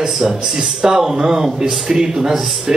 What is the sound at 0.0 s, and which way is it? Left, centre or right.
A man's voice, centre.